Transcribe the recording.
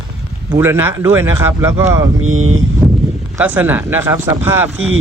บูรณะด้วยนะครับ แล้วก็มี ลักษณะนะครับสภาพที่